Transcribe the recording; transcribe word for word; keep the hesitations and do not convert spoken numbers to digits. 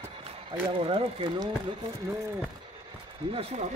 Hay algo raro que no, no, no, ni una sola.